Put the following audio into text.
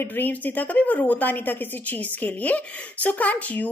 Dreams नहीं था, कभी वो रोता नहीं था किसी चीज के लिए। So can't you